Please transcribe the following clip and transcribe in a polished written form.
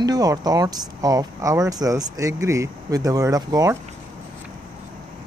Do our thoughts of ourselves agree with the Word of God?